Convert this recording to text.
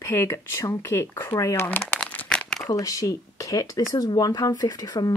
Pig Chunky Crayon Colour Sheet Kit. This was £1.50 from